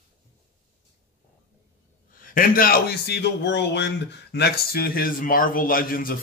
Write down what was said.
And now we see the Whirlwind next to his Marvel Legends